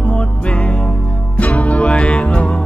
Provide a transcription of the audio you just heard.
หมดเวร ด้วยโล